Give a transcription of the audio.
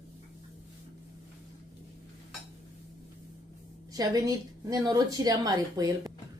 Și a venit nenorocirea mare pe el.